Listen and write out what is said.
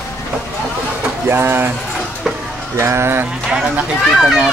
Yan. Yan. Para nakikita natin.